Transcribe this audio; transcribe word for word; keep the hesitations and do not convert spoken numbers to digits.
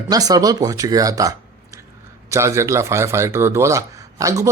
ઘટના સ્થળ પર પહોંચી ગયા હતા. ચાર જેટલા ફાયર ફાઇટરો દ્વારા આગ ઉપર.